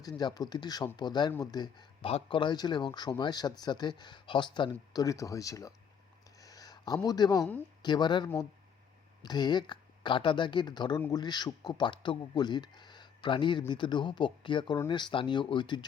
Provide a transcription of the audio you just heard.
যা প্রতিটি সম্প্রদায়ের মধ্যে ভাগ করা হয়েছিল এবং সময়ের সাথে সাথে হস্তান্তরিত হয়েছিল। আমুদ এবং কেবারার মধ্যে কাটা দাগের ধরনগুলির সূক্ষ্ম পার্থক্যগুলির প্রাণীর মৃতদেহ প্রক্রিয়াকরণের স্থানীয় ঐতিহ্য।